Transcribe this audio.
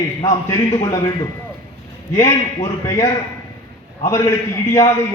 நாம் தெரிந்து கொள்ள வேண்டும். ஏன் ஒரு பெயர் அவர்களுக்கு இடியாக?